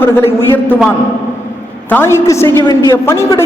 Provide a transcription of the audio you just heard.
அவர்களை உயர்த்துவான். தாய்க்கு செய்ய வேண்டிய பணிவிடை.